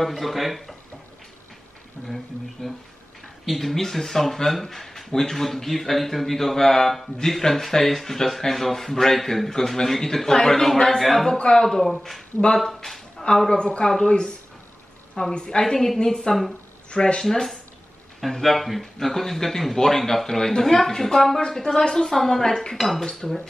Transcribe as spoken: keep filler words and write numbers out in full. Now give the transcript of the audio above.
But it's okay. Okay, finish that. It misses something which would give a little bit of a different taste to just kind of break it, because when you eat it over and I think that's over again. Avocado, but our avocado is how is it? I think it needs some freshness. Exactly. Because it's getting boring after like a few Do we have pieces. Cucumbers? Because I saw someone add cucumbers to it.